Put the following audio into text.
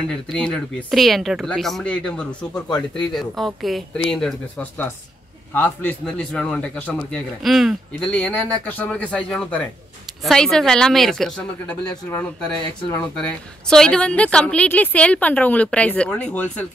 300 rupees. 300 rupees. Company item வரும், super quality. 300 rupees first class. Half sleeves sleeves வேணும் అంటే customer கேக்குறேன். இதுல என்ன கஸ்டமருக்கு சைஸ் வேணும் தரேன். சைஸஸ் எல்லாமே இருக்கு. கஸ்டமருக்கு டபுள் எக்ஸ்எல் வேணும் தரேன், எக்ஸ்எல் வேணும் தரேன். சோ இது வந்து கம்ப்ளீட்லி சேல் பண்றவங்களுக்கு price. Only wholesale.